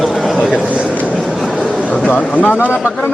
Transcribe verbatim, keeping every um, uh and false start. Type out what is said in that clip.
అన్నా అన్నా పక్కన.